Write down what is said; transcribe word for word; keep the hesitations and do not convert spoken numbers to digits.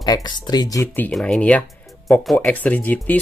X tiga G T. Nah ini ya, Poco X tiga G T.